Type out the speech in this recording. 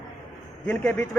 जिनके बीच में।